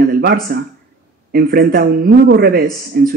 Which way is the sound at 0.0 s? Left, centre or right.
Right.